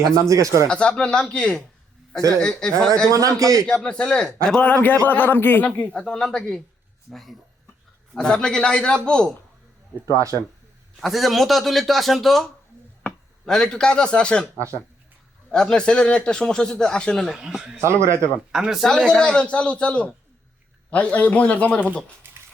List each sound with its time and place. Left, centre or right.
0.3 s speech: right
0.7 s a man's voice: centre
3.2 s a man's voice: right
3.8 s a man's voice: centre
8.1 s a man's voice: centre
10.1 s a man's voice: right
11.0 s a man's voice: centre
15.5 s a man's voice: centre
17.3 s a man's voice: centre
17.8 s speech: right
18.5 s a man's voice: centre
18.9 s a man's voice: centre